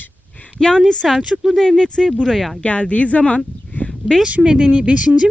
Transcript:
Yani Selçuklu Devleti buraya geldiği zaman 5.